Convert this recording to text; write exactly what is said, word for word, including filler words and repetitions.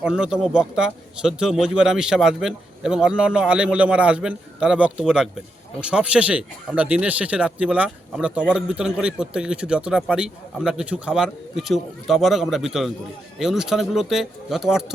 অন্যতম বক্তা শ্রদ্ধেয় মজিবর আমির সাহেব আসবেন এবং অন্য অন্য আলেম ওলামারা আসবেন, তারা বক্তব্য রাখবেন। এবং সবশেষে আমরা দিনের শেষে রাত্রিবেলা আমরা তবারক বিতরণ করি। প্রত্যেকে কিছু যতটা পারি আমরা কিছু খাবার, কিছু তবারক আমরা বিতরণ করি। এই অনুষ্ঠানগুলোতে যত অর্থ।